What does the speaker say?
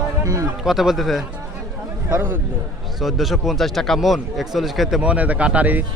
কত বলতেছে? 1450 টাকা মন, 41 খেতে মন। এটা কাটারি।